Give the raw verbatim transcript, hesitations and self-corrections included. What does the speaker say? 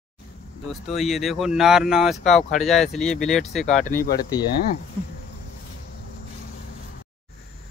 दोस्तों ये देखो नार ना इसका उखड़ जाए इसलिए ब्लेड से काटनी पड़ती है।